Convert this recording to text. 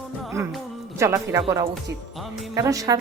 চলাফেরা করা উচিত। কারণ।